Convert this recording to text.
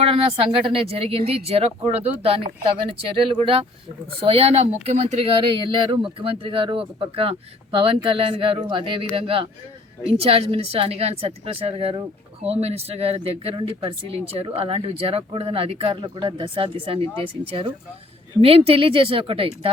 సంఘటనే జరిగింది, జరగకూడదు. దానికి తగిన చర్యలు కూడా స్వయాన ముఖ్యమంత్రి గారే వెళ్ళారు. ముఖ్యమంత్రి గారు ఒక పక్క పవన్ కళ్యాణ్ గారు, అదేవిధంగా ఇన్ఛార్జ్ మినిస్టర్ అనిగాని సత్యప్రసాద్ గారు, హోమ్ మినిస్టర్ గారు దగ్గరుండి పరిశీలించారు. అలాంటివి జరగకూడదని అధికారులు కూడా దశ దిశ నిర్దేశించారు. మేము తెలియజేసే ఒకటే.